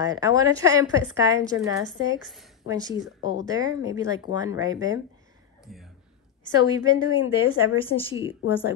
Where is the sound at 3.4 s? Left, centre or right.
Centre.